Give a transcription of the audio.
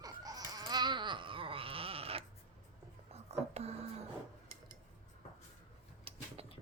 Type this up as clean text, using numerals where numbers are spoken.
먹어봐.